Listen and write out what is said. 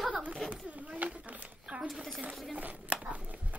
Hold on, let's get the scissors. Where did you put them? Where'd you put the scissors again? Oh.